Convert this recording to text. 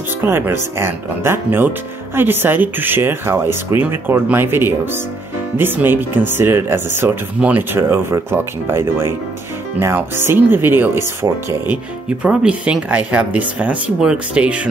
Subscribers, and on that note, I decided to share how I screen record my videos. This may be considered as a sort of monitor overclocking, by the way. Now, seeing the video is 4K, you probably think I have this fancy workstation.